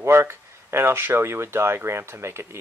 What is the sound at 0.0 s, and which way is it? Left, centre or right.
Speech, right.